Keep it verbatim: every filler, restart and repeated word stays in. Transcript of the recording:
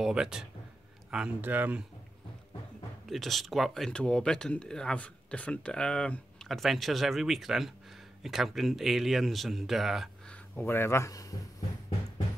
Orbit, and um, they just go out into orbit and have different uh, adventures every week then, encountering aliens and uh, or whatever.